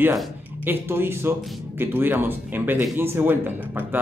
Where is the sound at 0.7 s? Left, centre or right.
Right.